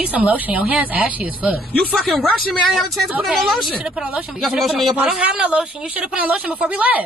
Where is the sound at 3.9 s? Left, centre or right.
Right.